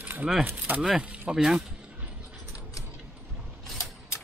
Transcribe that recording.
ตัดเลย ตัดเลย บ่เป็นหยัง